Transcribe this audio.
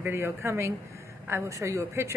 Video coming. I will show you a picture.